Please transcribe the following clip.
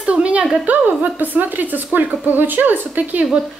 У меня готово. Вот посмотрите, сколько получилось. Вот такие вот.